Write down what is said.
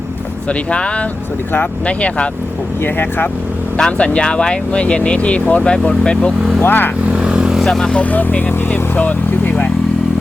สวัสดีครับ สวัสดีครับ นายเฮียครับ ผมเฮียแฮกครับ ตามสัญญาไว้เมื่อเย็นนี้ที่โพสต์ไว้บน Facebook ว่า จะมา cover เพลงกันที่ริมชน ชื่อเพลงอะไร?